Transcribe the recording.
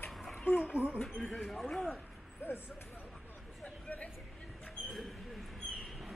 哎呦，你看。